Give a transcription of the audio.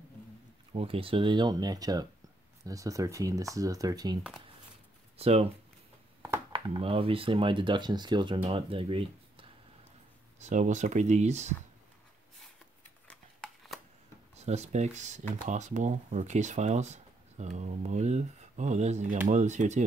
Okay, so they don't match up. That's a 13. This is a 13. So, obviously my deduction skills are not that great. So we'll separate these. Suspects, impossible, or case files. So motive. Oh, you got motives here too.